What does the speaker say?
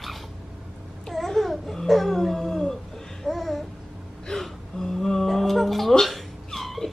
Oh.